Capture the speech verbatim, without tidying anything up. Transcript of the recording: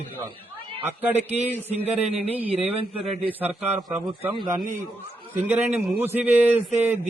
అక్కడికి సింగరేణిని ఈ రేవంత్ రెడ్డి సర్కార్ ప్రభుత్వం దాన్ని సింగరేణి మూసివేసే.